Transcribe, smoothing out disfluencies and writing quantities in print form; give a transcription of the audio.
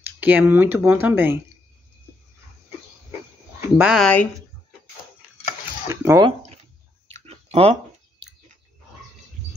Que é muito bom também. Bye! Ó. Ó.